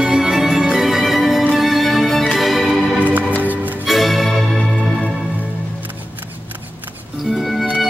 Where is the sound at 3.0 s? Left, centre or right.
Right.